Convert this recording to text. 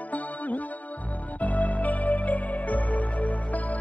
(no speech)